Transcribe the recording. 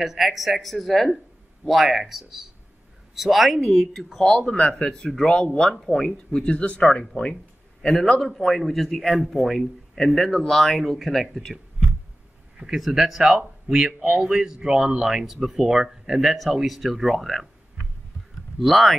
Has x-axis and y-axis. So I need to call the methods to draw one point, which is the starting point, and another point, which is the end point, and then the line will connect the two. Okay, so that's how we have always drawn lines before, and that's how we still draw them. Line.